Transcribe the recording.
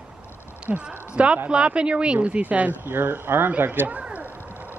Stop flapping your wings, he said. Your arms are just...